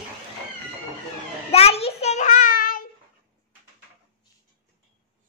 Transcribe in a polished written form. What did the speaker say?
Daddy said hi.